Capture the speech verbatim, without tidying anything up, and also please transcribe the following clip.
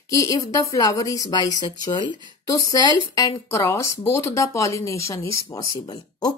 कि if the flower is bisexual तो self and cross both the pollination is possible.